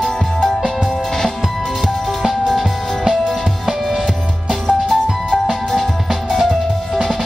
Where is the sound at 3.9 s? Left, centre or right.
Centre.